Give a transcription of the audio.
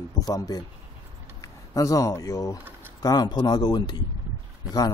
不方便。但是哦，刚刚有碰到一个问题，你看。